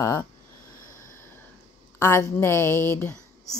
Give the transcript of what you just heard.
I've made